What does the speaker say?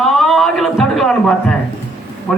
ஆகிலும் தடுக்கலான்னு பார்த்தேன்.